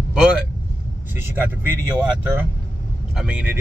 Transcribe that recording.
But since you got the video out there, I mean, it